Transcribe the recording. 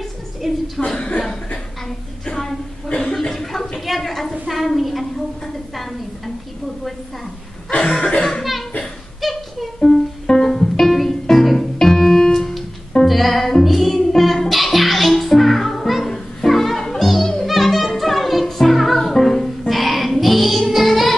Christmas is a time of love, and it's a time when we need to come together as a family and help other families and people who are sad. Oh, that's so nice. Thank you. 3, 2. Danina, the Dalek Sound. Danina, the Dalek Sound. Danina, the